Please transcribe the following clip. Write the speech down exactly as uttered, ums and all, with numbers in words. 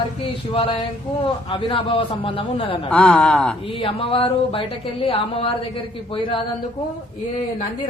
వారికి శివాలయంకు అవినాభావ సంబంధం ఉన్నదన్నట్టు. ఆ, ఆ. ఈ అమ్మవారు బయటకెళ్ళి ఆ అమ్మవారి దగ్గరికి పోయి రాదందుకు ఈ నంది.